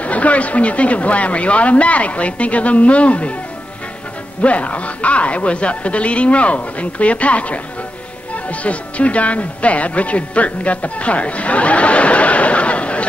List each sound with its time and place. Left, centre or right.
0.0 s speech: left
4.4 s speech: left